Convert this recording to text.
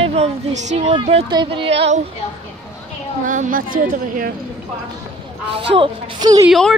Of the SeaWorld birthday video. Let's see what's over here. Florida.